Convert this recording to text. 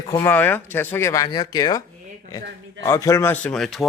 고마워요. 제가 소개 많이 할게요. 예, 감사합니다. 아, 별 말씀을.